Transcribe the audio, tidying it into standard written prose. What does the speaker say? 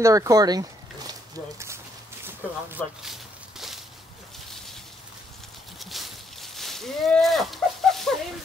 The recording. Yeah.